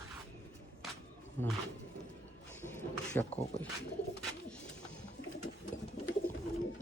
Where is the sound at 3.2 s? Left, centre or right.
Centre.